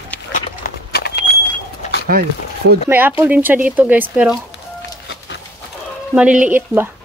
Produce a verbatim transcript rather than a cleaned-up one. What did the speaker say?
Hi. Food. May apple din siya dito, guys, pero maliliit ba?